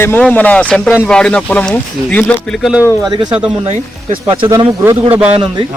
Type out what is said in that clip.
ఏమో మన సెంట్రాన్ వాడిన పొలము, దీంట్లో పిలకలు అధిక శాతం ఉన్నాయి, ప్లస్ పచ్చదనము గ్రోత్ కూడా బాగానే ఉంది.